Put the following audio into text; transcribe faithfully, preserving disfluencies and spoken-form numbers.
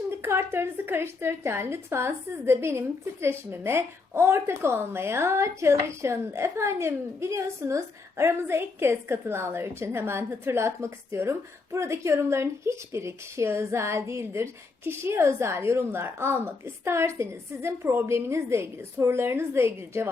Şimdi kartlarınızı karıştırırken lütfen siz de benim titreşimime ortak olmaya çalışın. Efendim biliyorsunuz aramıza ilk kez katılanlar için hemen hatırlatmak istiyorum. Buradaki yorumların hiçbiri kişiye özel değildir. Kişiye özel yorumlar almak isterseniz sizin probleminizle ilgili, sorularınızla ilgili cevap